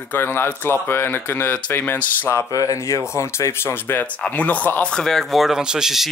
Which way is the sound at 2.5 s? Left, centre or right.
Left.